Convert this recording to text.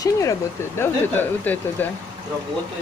Вообще не работает, да? Вот это, да. Работает.